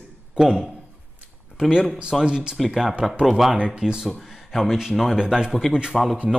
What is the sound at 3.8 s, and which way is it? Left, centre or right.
Speech, centre.